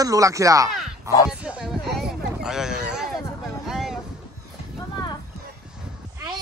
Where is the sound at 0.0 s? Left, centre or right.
Centre.